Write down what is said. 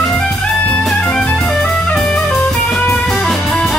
(no speech)